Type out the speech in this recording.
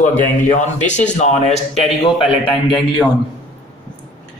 A ganglion. This is known as pterygopalatine ganglion.